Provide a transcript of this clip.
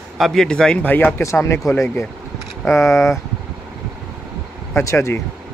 अब ये डिज़ाइन भाई आपके सामने खोलेंगे। अच्छा जी।